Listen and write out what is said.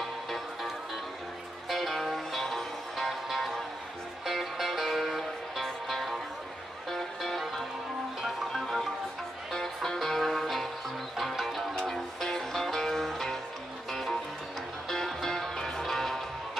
(no speech)